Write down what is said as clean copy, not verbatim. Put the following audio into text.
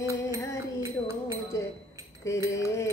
हरि रोज तेरे।